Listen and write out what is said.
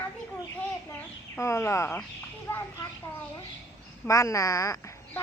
ที่กรุงเทพนะ อ๋อเหรอ ที่บ้านพักอะไรนะ บ้านนา